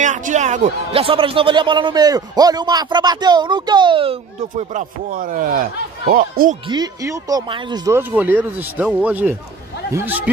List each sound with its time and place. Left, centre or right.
0.0 s a man's voice: right
6.7 s speech: centre